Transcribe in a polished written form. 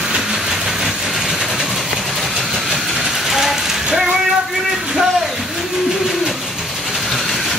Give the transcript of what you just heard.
Hey, wait up, you need to pay!